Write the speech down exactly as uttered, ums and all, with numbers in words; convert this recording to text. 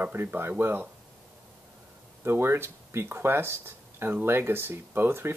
Property by will. The words bequest and legacy both refer